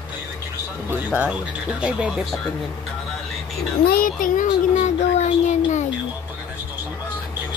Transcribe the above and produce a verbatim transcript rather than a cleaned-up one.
Hindi maayos. Yung kay Bebe patingin. Nay, tingnan ang ginagawa niya, Nay.